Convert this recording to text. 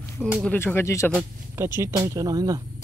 Ô, cái tôi cho cái chi chả cái chi tay cho nó thế nào.